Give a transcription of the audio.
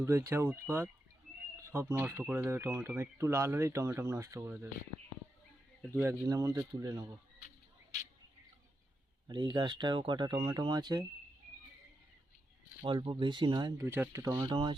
ইঁদুরের যা উৎপাত, সব নষ্ট করে দেবে টমেটো। একটু লাল হলেই টমেটো নষ্ট করে দেবে। দু একদিনের মধ্যে তুলে নেবো। আর এই গাছটায়ও কটা টমেটো আছে, অল্প বেশি নয়, দু চারটে টমেটো আছে।